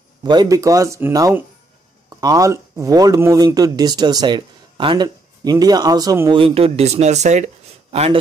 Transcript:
Why? Because now all world moving to digital side and India also moving to digital side, and